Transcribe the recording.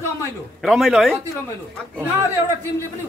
रमाइलो रमाइलो है, अति रमाइलो। उहाँहरू एउटा टिमले पनि।